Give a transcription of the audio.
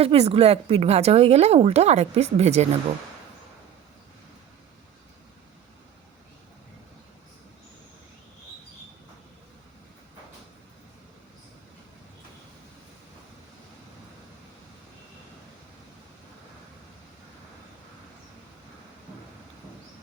পিসগুলো এক পিঠ ভাজা হয়ে গেলে উল্টে আরেক পিস ভেজে নেব।